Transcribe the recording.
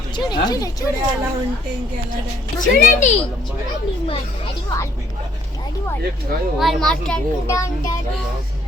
చూడు చూడు చూడు. అలా ఉంటే ఇంకెలా? చూడండి చూడండి, మా డాడీ వాళ్ళు మాట్లాడుకుంటా ఉంటారు.